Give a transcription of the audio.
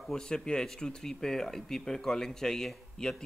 आपको सिप या H23 पे IP पे कॉलिंग चाहिए या।